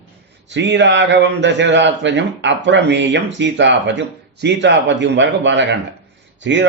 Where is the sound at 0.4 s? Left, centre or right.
Right.